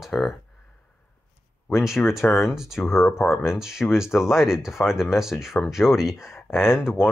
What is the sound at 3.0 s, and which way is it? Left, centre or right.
Speech, left.